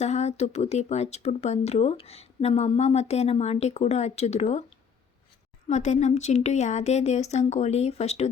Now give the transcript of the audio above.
ಸಹ ತುಪ್ಪದ ದೀಪ ಹಚ್ಬಿಟ್ಟು ಬಂದರು. ನಮ್ಮಮ್ಮ ಮತ್ತು ನಮ್ಮ ಆಂಟಿ ಕೂಡ ಹಚ್ಚಿದ್ರು. ಮತ್ತು ನಮ್ಮ ಚಿಂಟು ಯಾವುದೇ ದೇವಸ್ಥಾನಕ್ಕೆ ಹೋಗಲಿ ಫಸ್ಟು.